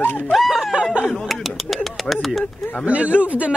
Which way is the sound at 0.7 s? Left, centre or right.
Centre.